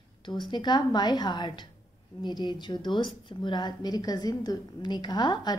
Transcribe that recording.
तो उसने कहा, my heart, मेरे जो दोस्त मुराद, मेरे कज़िन ने कहा।